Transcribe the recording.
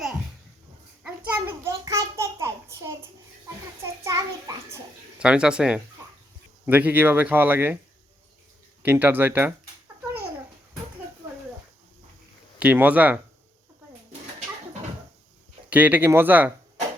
আমি চাবি দেখাইতে চাইছি, তার কাছে চাবি আছে। চামিচ আছে? দেখি কিভাবে খাওয়া লাগে কিন্ডার জয়টা। পড়ে গেল, কোথায় পড়লো? কি মজা! পড়ে গেল, কি এটা কি মজা?